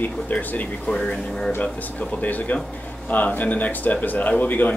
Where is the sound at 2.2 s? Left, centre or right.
Left.